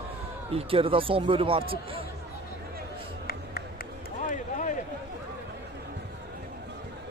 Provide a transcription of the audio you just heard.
İlk yarıda son bölüm artık. Hayır, hayır.